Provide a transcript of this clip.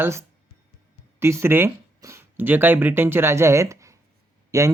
तिसरे जे काही ब्रिटनचे राजा आहेत.